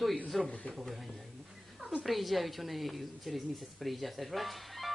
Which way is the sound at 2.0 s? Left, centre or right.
Centre.